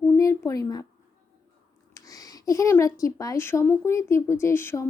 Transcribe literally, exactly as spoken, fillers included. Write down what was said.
কোণের পরিমাপ। এখানে আমরা কি পাই? সমকোণী ত্রিভুজের সম।